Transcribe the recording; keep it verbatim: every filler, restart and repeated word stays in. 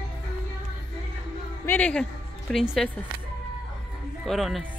Mira, hija, princesas, coronas.